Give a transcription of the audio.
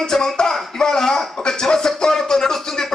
ప్రపంచమంతా ఇవాళ ఒక జీవసత్వాలతో నడుస్తుంది.